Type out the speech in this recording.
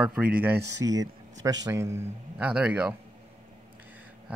Hard for you to guys see it, especially in, there you go.